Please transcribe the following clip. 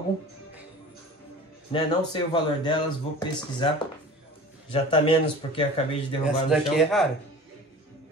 Né? Não sei o valor delas, vou pesquisar. Já tá menos porque eu acabei de derrubar no chão. Essa daqui é rara.